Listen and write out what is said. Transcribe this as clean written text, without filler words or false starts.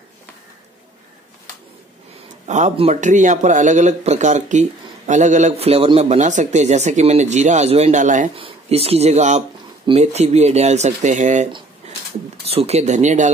आप मठरी यहाँ पर अलग अलग प्रकार की अलग अलग फ्लेवर में बना सकते हैं। जैसा कि मैंने जीरा अजवाइन डाला है, इसकी जगह आप मेथी भी डाल सकते हैं, सूखे धनिया डाल।